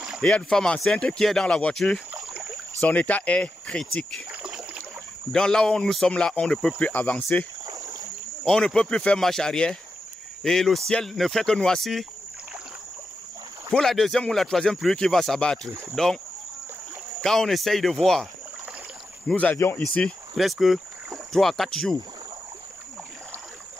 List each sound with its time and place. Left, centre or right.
0.2 s speech: centre
4.3 s rowboat: centre
5.3 s speech: centre
8.5 s speech: centre
13.7 s speech: centre
17.2 s speech: centre
19.3 s speech: centre
20.3 s speech: centre